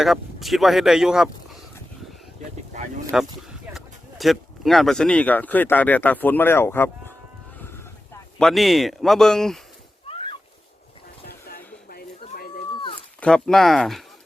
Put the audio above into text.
ครับคิดว่าเฮ็ดได้อยู่ครับ ครับ เฮ็ดงานไปรษณีย์ก็เคยตากแดดตากฝนมาแล้วครับ วันนี้มาเบิง ครับหน้า